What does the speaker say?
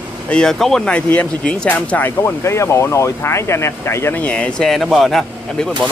Thì cấu hình này thì em sẽ chuyển sang em xài cấu hình cái bộ nồi Thái cho anh em, chạy cho nó nhẹ, xe nó bền ha. Em đi bộ.